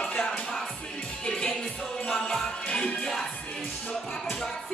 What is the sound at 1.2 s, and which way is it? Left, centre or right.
Music, centre.